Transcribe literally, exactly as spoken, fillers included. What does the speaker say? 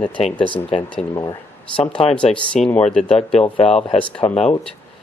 The tank doesn't vent anymore. Sometimes I've seen where the duckbill valve has come out.